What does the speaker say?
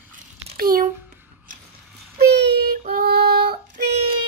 Pew. Beep, oh, beep.